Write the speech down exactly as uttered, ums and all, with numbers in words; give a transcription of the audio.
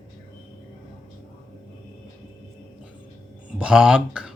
ভাগ।